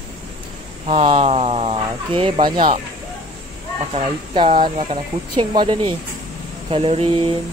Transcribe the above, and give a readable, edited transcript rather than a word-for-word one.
Ha, okey, banyak makanan ikan, makanan kucing pun ada ni. Kalorin.